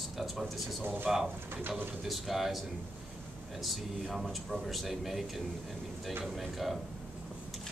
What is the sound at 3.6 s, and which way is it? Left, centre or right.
Speech, centre.